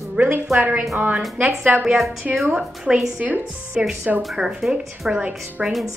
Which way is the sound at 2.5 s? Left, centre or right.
Centre.